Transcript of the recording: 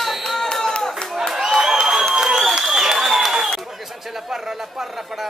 Jorge Sánchez La Parra para.